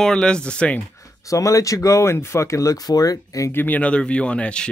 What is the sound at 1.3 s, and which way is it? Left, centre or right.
Speech, left.